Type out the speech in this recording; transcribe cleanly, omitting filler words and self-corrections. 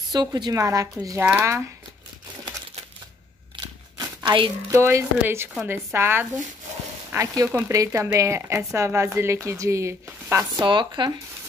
Suco de maracujá. Aí, 2 leite condensado. Aqui eu comprei também essa vasilha aqui de paçoca.